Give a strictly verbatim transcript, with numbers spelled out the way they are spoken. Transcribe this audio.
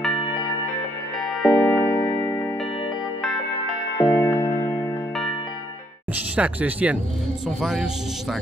Destaques este ano? São vários destaques.